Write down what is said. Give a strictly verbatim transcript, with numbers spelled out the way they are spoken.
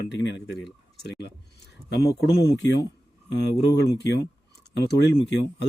பண்ணுறீங்கன்னு எனக்கு தெரியல, சரிங்களா? நம்ம குடும்பம் முக்கியம், அஹ் உறவுகள் முக்கியம், நம்ம தொழில் முக்கியம். அது.